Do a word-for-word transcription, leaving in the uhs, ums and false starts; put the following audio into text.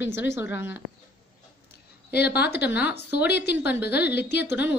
அப்படின்னு சொல்லி சொல்கிறாங்க. இதில் பார்த்துட்டோம்னா சோடியத்தின் பண்புகள் லித்தியத்துடன்.